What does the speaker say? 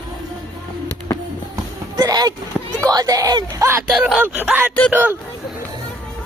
Direkt gol değil. Ertuğrul. Ertuğrul.